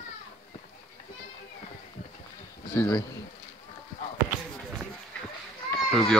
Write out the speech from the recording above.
Excuse me. Here's the